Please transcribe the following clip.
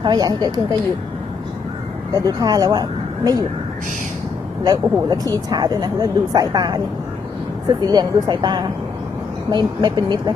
ถ้าไม่อยากให้เกิดขึ้นก็หยุด แต่ดูท่าแล้วว่าไม่หยุด แล้วโอ้โหแล้วขี้อิจฉาด้วยนะ แล้วดูสายตาดิ เสื้อสีเหลืองดูสายตา ไม่เป็นมิตรแล้ว